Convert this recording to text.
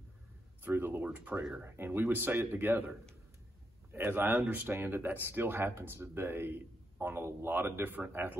through the Lord's Prayer. And we would say it together. As I understand it, that still happens today on a lot of different athletic